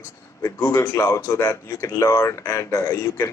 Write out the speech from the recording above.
with Google Cloud so that you can learn and you can